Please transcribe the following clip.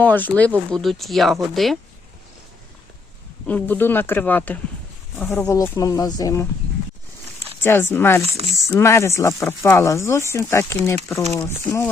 Можливо, будуть ягоди. Буду накривати агроволокном на зиму. Ця змерзла, пропала зовсім, так і не проснула.